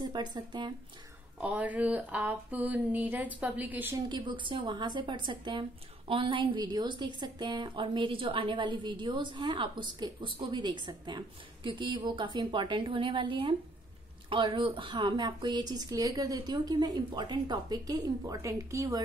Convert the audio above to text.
से पढ़ सकते हैं और आप नीरज पब्लिकेशन की बुक्स हैं वहाँ से पढ़ सकते हैं, ऑनलाइन वीडियोस देख सकते हैं और मेरी जो आने वाली वीडियोस हैं आप उसको भी देख सकते हैं क्योंकि वो काफ़ी इंपॉर्टेंट होने वाली हैं। और हाँ, मैं आपको ये चीज़ क्लियर कर देती हूँ कि मैं इंपॉर्टेंट टॉपिक के इंपॉर्टेंट कीवर्ड।